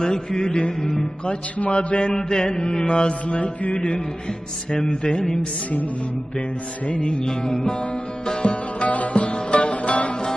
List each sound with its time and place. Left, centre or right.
0.0 s mantra: left
0.6 s mantra: left
2.2 s mantra: left
4.8 s mantra: left
6.9 s music: left
7.2 s music: centre
8.3 s music: left
8.8 s music: left